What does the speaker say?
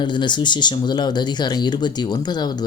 எழுதின சுவிசேஷம் முதலாவது அதிகாரம் 29வது.